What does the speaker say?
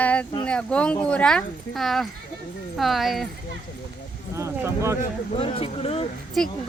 గోంగూర.